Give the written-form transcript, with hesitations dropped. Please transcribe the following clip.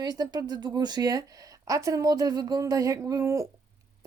Mieć naprawdę długą szyję, a ten model wygląda, jakby mu